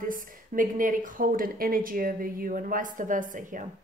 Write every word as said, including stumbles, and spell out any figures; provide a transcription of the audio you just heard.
This magnetic hold and energy over you, and vice versa here.